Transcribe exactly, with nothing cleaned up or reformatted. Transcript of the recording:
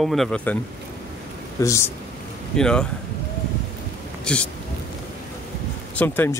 Filming everything. There's, you know, just sometimes.